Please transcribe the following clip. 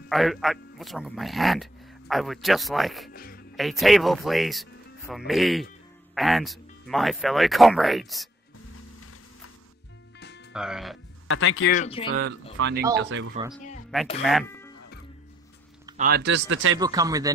What's wrong with my hand? I would just like a table, please, for me and my fellow comrades. Alright. Thank you for finding a table for us. Thank you, ma'am. Does the table come with